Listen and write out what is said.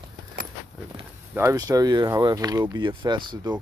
The Irish Terrier, however, will be a faster dog.